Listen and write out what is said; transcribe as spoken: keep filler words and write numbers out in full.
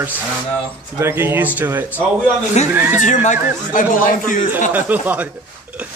I don't know. You better get used to it. Oh, we all know who's gonna Did you hear Michael? I belong here. I belong.